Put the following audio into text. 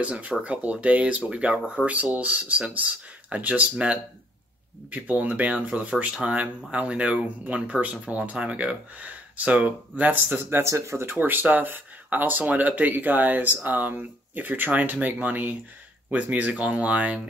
Isn't for a couple of days, but we've got rehearsals since I just met people in the band for the first time. I only know one person from a long time ago. So that's it for the tour stuff. I also wanted to update you guys. If you're trying to make money with music online,